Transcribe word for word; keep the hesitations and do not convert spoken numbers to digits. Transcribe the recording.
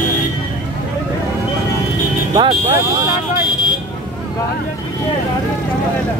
बस बस।